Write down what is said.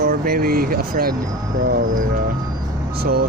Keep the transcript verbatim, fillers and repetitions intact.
Or maybe a friend. Probably, yeah. So.